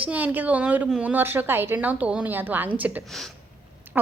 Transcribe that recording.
എനിക്ക് തോന്നുന്നു ഒരു 3 വർഷമൊക്കെ ആയിട്ടുണ്ടാവും തോന്നുന്നു ഞാൻ അത് വാങ്ങിച്ചിട്ട്.